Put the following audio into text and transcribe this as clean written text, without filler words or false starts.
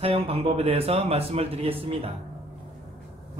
사용 방법에 대해서 말씀을 드리겠습니다.